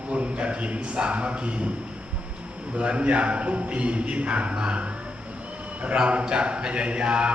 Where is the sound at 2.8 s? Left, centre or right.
Right.